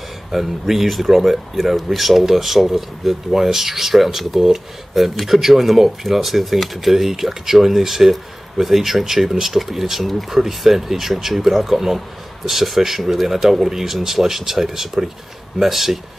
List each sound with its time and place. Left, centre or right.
0.3 s speech: centre